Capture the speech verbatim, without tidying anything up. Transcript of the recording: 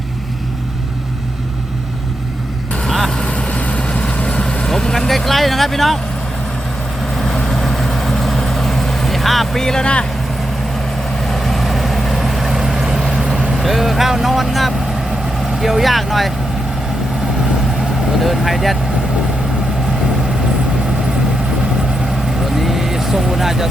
อ่ะ ชมกันใกล้ๆนะครับพี่น้อง นี่ห้าปีแล้วนะ เจอข้าวนอนครับ เกี่ยวยากหน่อย ตัวเดินไฮเดต ตัวนี้สู้น่าจะ